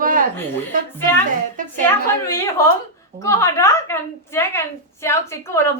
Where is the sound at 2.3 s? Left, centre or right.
Centre.